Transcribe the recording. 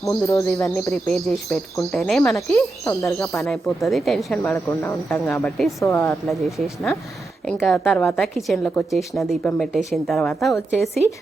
ముందు రోజు ఇవన్నీ ప్రిపేర్ చేసి పెట్టుకుంటేనే మనకి తొందరగా పని అయిపోతుంది, టెన్షన్ పడకుండా ఉంటాం కాబట్టి. సో అట్లా చేసేసిన. ఇంకా తర్వాత కిచెన్లోకి వచ్చేసిన, దీపం పెట్టేసిన తర్వాత వచ్చేసి.